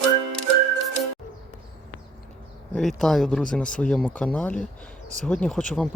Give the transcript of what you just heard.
Вітаю, друзі, на своєму каналі. Сьогодні хочу вам